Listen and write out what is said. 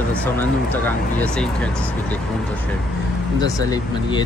Der Sonnenuntergang, wie ihr sehen könnt, ist wirklich wunderschön. Und das erlebt man jeden.